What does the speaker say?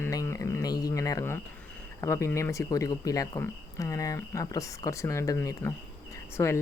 നെയ്യ് ഇങ്ങനെ ഇറങ്ങും. അപ്പോൾ പിന്നെ ഉമ്മച്ചി കോരി കുപ്പിയിലാക്കും. അങ്ങനെ ആ പ്രോസസ്സ് കുറച്ച് നീണ്ടു നിന്നിരുന്നു. സോ.